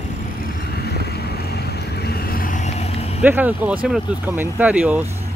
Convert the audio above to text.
Déjanos como siempre tus comentarios.